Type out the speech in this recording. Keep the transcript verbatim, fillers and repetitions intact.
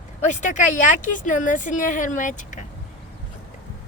Ось така якість нанесення герметика.